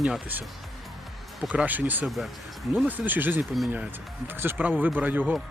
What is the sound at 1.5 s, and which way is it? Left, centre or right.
Speech, right.